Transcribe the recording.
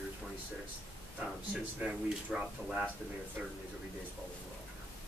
26th. Since then, we've dropped to last and they are third in Major League Baseball overall.